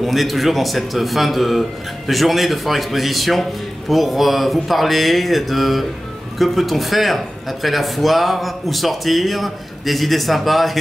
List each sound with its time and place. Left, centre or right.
0.0 s speech: centre